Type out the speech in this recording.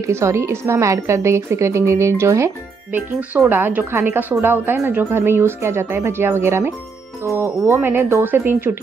Sorry, इसमें हम add कर देंगे एक सीक्रेट इंग्रेडिएंट जो है बेकिंग सोडा, जो खाने का सोडा होता है ना, जो घर में यूज़ किया जाता है भजिया वगैरह में, तो वो मैंने 2 से 3 चुटकी।